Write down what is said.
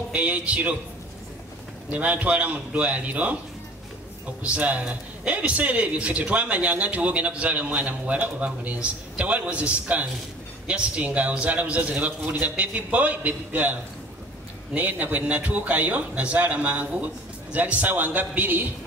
Ey'ekiro ne bantwala mu ddwaliro okuzaala. Naye ebiseera ebyo ffe tetwamanyanga nti oba ogenda kuzaala mwana muwala oba mulenzi, tewaliwo zi scan, just nga ozaala buzazi ne bakubulira baby boy, baby girl. Naye bwe natuukayo nazaala mangu, zaali ssaawa nga 2.